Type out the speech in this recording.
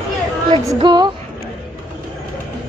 Let's go.